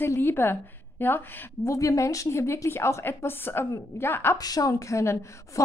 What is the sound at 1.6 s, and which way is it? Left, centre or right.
A woman's voice, left.